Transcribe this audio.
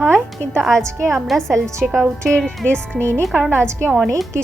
হয়, কিন্তু আজকে আমরা সেলফ চেক আউটের রিস্ক নিইনি, কারণ আজকে অনেক।